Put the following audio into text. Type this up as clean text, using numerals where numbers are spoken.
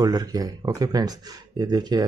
Holder किया है। Okay friends, ये देखिए।